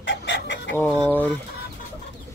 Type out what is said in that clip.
और।